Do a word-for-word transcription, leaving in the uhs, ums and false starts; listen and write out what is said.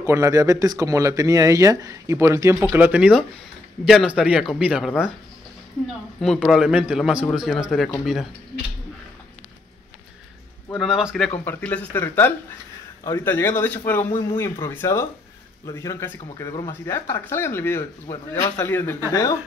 Con la diabetes como la tenía ella y por el tiempo que lo ha tenido, ya no estaría con vida, ¿verdad? No. Muy probablemente, lo más seguro es que ya no estaría con vida. Bueno, nada más quería compartirles este ritual. Ahorita llegando, de hecho fue algo muy, muy improvisado. Lo dijeron casi como que de broma, así de, ah, para que salga en el video. Y pues bueno, ya va a salir en el video.